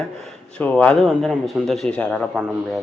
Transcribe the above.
So அது வந்து நம்ம சுந்தர் சி சாரால் பண்ண முடியாது.